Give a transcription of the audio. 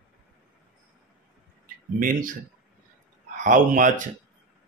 Means how much.